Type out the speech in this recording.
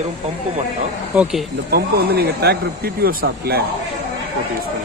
வெறும் பம்பு மட்டும். ஓகே. இந்த பம்பு வந்து நீங்கள் டிராக்டர் பிடிஓ ஷாப்ல போட்டு யூஸ்.